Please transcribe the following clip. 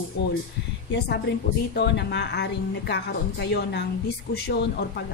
Ukol. Kaya sabi rin po dito na maaaring nagkakaroon kayo ng diskusyon or pag